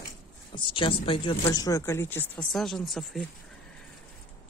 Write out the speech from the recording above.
Сейчас пойдет большое количество саженцев, и